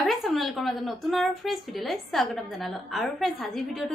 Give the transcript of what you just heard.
Friends, আপোনালোকৰ মাজত নতুন আৰু ফ্ৰেছ ভিডিঅ'লৈ স্বাগতম জনালোঁ। আৰু ফ্ৰেণ্ডছ, আজিৰ ভিডিঅ'টো